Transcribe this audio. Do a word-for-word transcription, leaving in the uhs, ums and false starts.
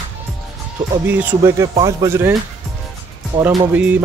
तो अभी सुबह के पाँच बज रहे हैं और हम अभी।